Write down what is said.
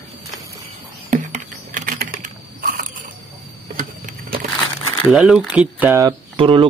Lalu kita perlu.